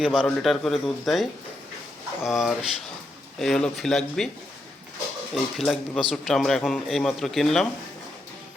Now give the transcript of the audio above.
12 litre করে দুধ দেয়। আর এই হলো ফ্লেকভি। এই ফ্লেকভি বাছুরটা আমরা এখন এইমাত্র কিনলাম।